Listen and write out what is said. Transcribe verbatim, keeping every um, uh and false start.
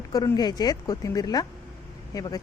करून घ्यायचे आहेत कोथिंबीरला. हे बघा.